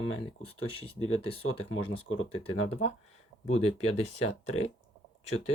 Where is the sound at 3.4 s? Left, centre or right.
Left.